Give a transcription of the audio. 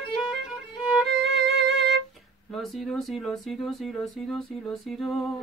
لا سی دو سی لا سی دو سی لا سی دو سی لا سی دو.